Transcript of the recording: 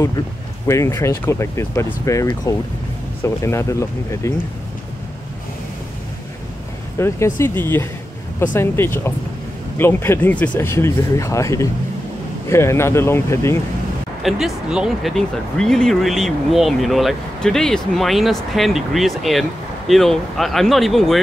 Wearing trench coat like this, but it's very cold. So another long padding. You can see the percentage of long paddings is actually very high. Yeah, another long padding. And these long paddings are really, really warm, you know, like today is minus 10 degrees and, you know, I'm not even wearing